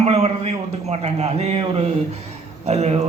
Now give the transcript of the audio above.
ஆம்பளை வர்றதையும் ஒத்துக்க மாட்டாங்க. அதே ஒரு அது.